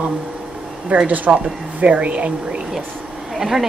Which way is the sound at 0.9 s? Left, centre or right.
Right.